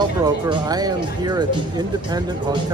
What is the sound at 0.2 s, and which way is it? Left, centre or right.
Speech, centre.